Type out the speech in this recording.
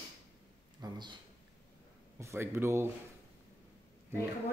Anders. Of ik bedoel... Tegenwoordig.